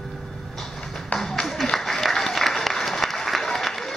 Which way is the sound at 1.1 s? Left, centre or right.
Centre.